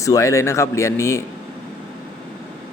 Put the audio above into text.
สวยๆเลยนะครับเหรียญนี้